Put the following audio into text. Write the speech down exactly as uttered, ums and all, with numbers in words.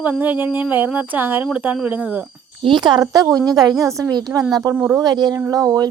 വന്നു കഴിഞ്ഞാൽ ഞാൻ വയറ് നിറച്ച് ആഹാരം കൊടുത്താണ് വിടുന്നത്. ഈ കറുത്ത കുഞ്ഞ് കഴിഞ്ഞ ദിവസം വീട്ടിൽ വന്നപ്പോൾ മുറിവ് കരിയാനുള്ള ഓയിൽ.